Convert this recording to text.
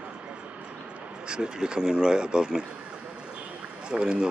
It's literally coming right above me. It's having in the